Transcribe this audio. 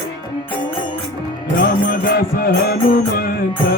Ramdas Hanumant.